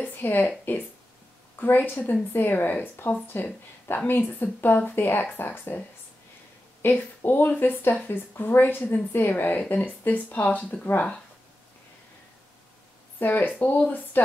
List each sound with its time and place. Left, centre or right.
0.0 s a sound: left
0.7 s speech: left
6.8 s speech: left
13.2 s speech: left